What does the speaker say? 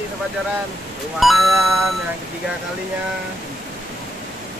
Sobat Joran, lumayan yang ketiga kalinya.